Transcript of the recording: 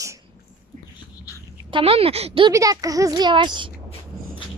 Tamam mı? Dur bir dakika, hızlı yavaş.